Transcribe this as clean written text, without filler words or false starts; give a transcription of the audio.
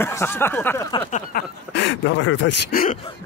Давай, удачи.